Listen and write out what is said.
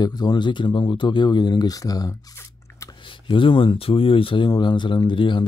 돈을 지키는 방법도 배우게 되는 것이다. 요즘은 주위의 자영업을 하는 사람들이 한두